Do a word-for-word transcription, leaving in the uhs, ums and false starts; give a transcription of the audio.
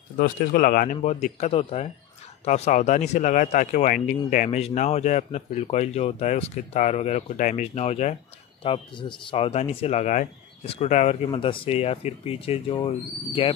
तो दोस्तों इसको लगाने में बहुत दिक्कत होता है, तो आप सावधानी से लगाएं ताकि वाइंडिंग डैमेज ना हो जाए, अपना फील्ड कॉइल जो होता है उसके तार वगैरह को डैमेज ना हो जाए। तो आप सावधानी से लगाएं स्क्रू ड्राइवर की मदद से, या फिर पीछे जो गैप।